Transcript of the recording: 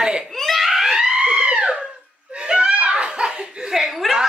Vale. ¡No! ¡No! ¿Seguro?